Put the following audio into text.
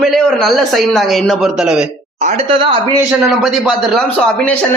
உண்மையிலேயே ஒரு நல்ல சைன் தாங்க என்ன பொறுத்தளவு. அடுத்ததா அபினேஷ் அண்ணனை பத்தி பாத்துடலாம். ஸோ அபினேஷ்.